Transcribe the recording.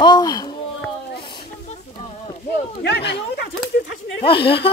야, 나 여기다 저기 다시 내려가.